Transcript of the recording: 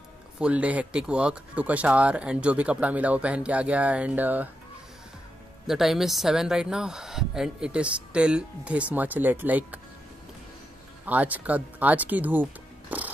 Full day hectic work, took a shower and जो भी कपड़ा मिला वो पहन के आ गया। And the time is 7 right now and it is still this much late. Like आज की धूप।